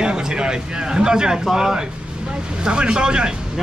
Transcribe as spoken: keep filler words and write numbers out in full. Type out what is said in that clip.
我切落来，两包啥？两包来，三尾两包啥？